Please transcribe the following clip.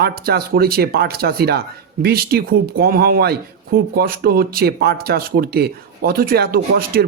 পাট চাষ করেছে পাট চাষিরা। বৃষ্টি খুব কম হওয়ায় খুব কষ্ট হচ্ছে পাট চাষ করতে, অথচ এত কষ্টের।